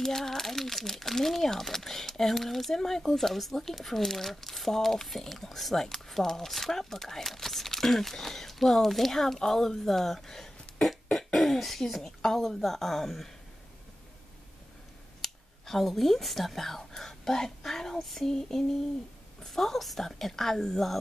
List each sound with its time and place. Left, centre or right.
0.0 s speech: centre
15.2 s speech: centre